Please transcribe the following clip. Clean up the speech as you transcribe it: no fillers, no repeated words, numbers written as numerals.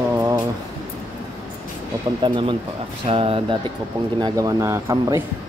Pupunta naman po ako sa dati ko pong ginagawa na Camry.